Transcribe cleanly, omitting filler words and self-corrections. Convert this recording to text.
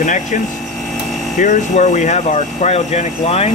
Connections. Here's where we have our cryogenic line.